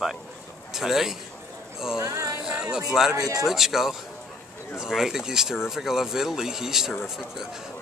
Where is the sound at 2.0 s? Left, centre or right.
Right.